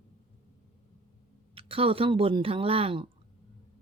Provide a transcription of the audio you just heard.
เข้าทั้งบนทั้งล่าง